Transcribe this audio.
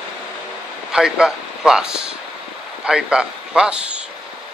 Paper Plus. Paper Plus.